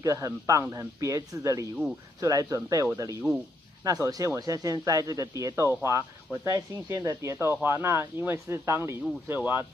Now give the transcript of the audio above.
一个很棒的、很别致的礼物，就来准备我的礼物。那首先我先摘这个蝶豆花，我摘新鲜的蝶豆花。那因为是当礼物，所以我要。